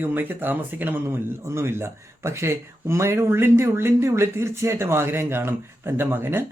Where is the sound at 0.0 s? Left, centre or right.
Right.